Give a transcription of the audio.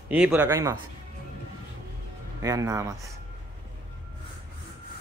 Y por acá hay más. Vean nada más.